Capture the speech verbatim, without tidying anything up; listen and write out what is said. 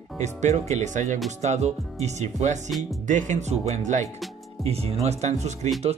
Espero que les haya gustado y si fue así, dejen su buen like. Y si no están suscritos,